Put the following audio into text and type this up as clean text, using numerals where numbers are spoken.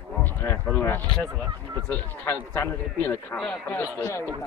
哎，高总哎，开始了。不是，看站在这个边上看，他这个水。